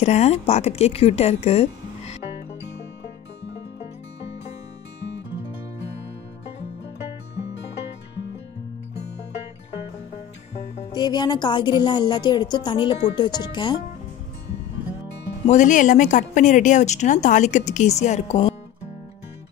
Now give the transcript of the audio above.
பார்க்கறதுக்கே க்யூட்டாக இருக்குது. தேவையான காய்கறிலாம் எல்லாத்தையும் எடுத்து தண்ணியில் போட்டு வச்சுருக்கேன். முதல்ல எல்லாமே கட் பண்ணி ரெடியாக வச்சுட்டோன்னா தாளிக்கிறதுக்கு ஈஸியாக இருக்கும்.